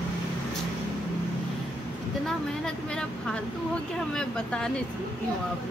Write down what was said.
इतना मेहनत मेरा फालतू हो गया, मैं बता नहीं सकती हूँ आप।